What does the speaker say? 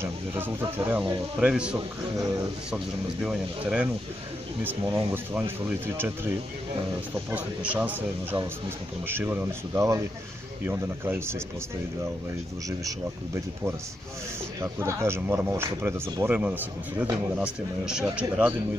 Rezultat je realno previsok, s obzirom na zbivanje na terenu. Mi smo u ovom gostovanju stvorili 3-4 100% šanse, nažalost mi smo promašivali, oni su davali i onda na kraju se ispostavi da doživiš ovako ubedljiv poraz. Tako da kažem, moramo ovo što pre da zaboravimo, da se konsolidujemo, da nastavimo još jače da radimo i